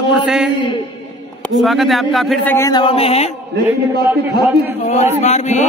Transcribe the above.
से स्वागत है आपका। फिर से गेंद हवा में है और इस बार भी।